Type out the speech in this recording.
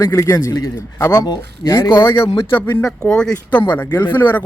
കിളിക്കുകയും ചെയ്യും. അപ്പം ഈ കോവയ്ക്ക ഉമ്മിച്ചപ്പിന്റെ കോവയ്ക്ക ഇഷ്ടം പോലെ ഗൾഫിൽ വരെ.